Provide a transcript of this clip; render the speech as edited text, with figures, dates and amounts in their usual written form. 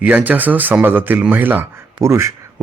यांच्यासह समाजातील महिला, पुरुष.